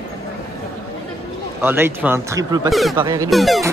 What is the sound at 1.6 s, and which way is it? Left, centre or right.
Speech, centre.